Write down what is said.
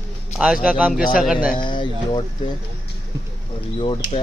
आज का काम कैसा करना है? यॉट पे, और यॉट पे।